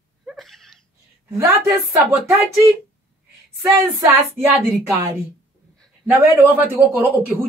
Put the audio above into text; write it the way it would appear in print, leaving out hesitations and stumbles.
That is sabotaging census ya thirikari, na we nĩ wabatiĩ gũkorwo ũkĩhunjia.